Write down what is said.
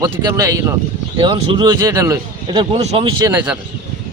প্রতিকার লই আই না, এখন শুরু হয়েছে এটা লই, এটার কোনো সমস্যা নাই স্যার।